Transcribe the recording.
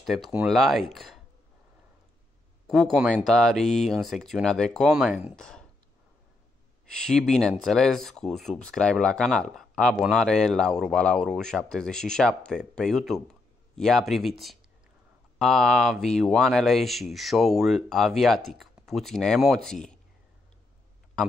Aștept cu un like, cu comentarii în secțiunea de coment și, bineînțeles, cu subscribe la canal, abonare Lauru Balauru 77 pe YouTube. Ia priviți! Avioanele și show-ul aviatic, puține emoții. Am